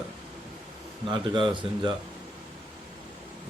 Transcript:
நாட்டுக்காக செஞ்சால்.